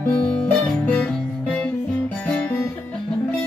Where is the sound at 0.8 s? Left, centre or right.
Centre.